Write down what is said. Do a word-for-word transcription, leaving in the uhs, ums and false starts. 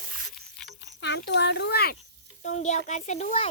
สามตัวรวด ตรงเดียวกันซะด้วย